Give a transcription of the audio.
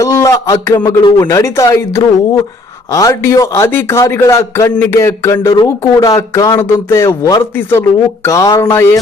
ಎಲ್ಲ ಅಕ್ರಮಗಳು ನಡೀತಾ ಇದ್ರೂ RTO ಅಧಿಕಾರಿಗಳ ಕಣ್ಣಿಗೆ ಕಂಡರೂ ಕೂಡ ಕಾಣದಂತೆ ವರ್ತಿಸಲು ಕಾರಣ ಏನು?